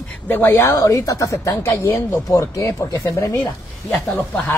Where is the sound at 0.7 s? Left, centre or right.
Left.